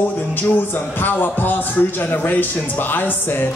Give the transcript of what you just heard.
And jewels and power pass through generations, but I say